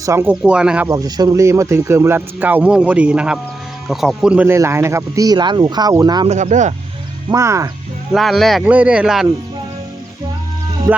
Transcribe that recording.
2กว่าๆนะครับ ออกจากชลบุรีมาถึงเกินบุรี9 โมงพอดีนะครับ ก็ขอบคุณเพิ่นหลายๆนะครับ ที่ร้านอู่ข้าวอู่น้ำนะครับ เด้อ มาร้านแรกเลยเด้ร้าน